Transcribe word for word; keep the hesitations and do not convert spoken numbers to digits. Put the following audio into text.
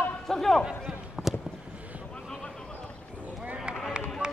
Sergio.